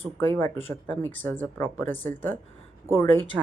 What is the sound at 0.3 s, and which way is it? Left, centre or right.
Speech, centre.